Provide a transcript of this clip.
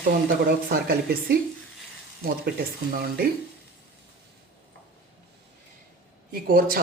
మొత్తం అంతా కూడా ఒకసారి కలిపేసి మూత పెట్టేసుకుందామండి. ఈ కూర.